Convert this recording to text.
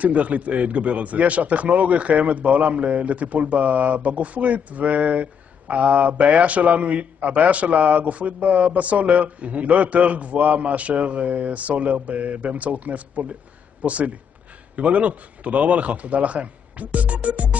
דרך להתגבר על זה. יש, הטכנולוגיה קיימת בעולם לטיפול בגופרית, והבעיה שלנו, הבעיה של הגופרית בסולר היא לא יותר גבוהה מאשר סולר באמצעות נפט פוסילי. יובל גנות, תודה רבה לך. תודה לכם.